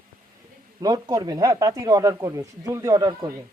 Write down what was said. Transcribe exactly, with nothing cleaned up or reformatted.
Note করবেন, হ্যাঁ, তাড়াতাড়ি অর্ডার করবেন, জলদি অর্ডার করবেন।